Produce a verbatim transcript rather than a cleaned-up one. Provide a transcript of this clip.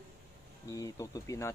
Itutupi natin.